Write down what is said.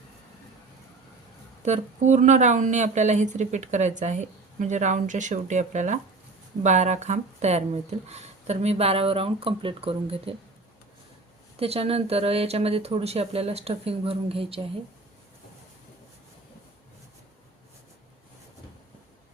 तर पूर्ण राऊंडने आपल्याला हेच रिपीट करायचं आहे, म्हणजे राऊंडच्या शेवटी आपल्याला 12 खांब तयार मिळतील. तर मी 12वा राऊंड कंप्लीट करून घेते. त्याच्यानंतर याच्यामध्ये थोडीशी आपल्याला स्टफिंग भरून घ्यायची आहे.